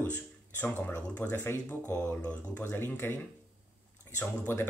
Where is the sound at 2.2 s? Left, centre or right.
Left.